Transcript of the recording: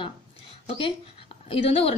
okay, இது வந்து ஒரு